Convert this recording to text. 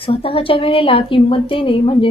स्वतःच्या वेळेला किंमत देणे म्हणजे.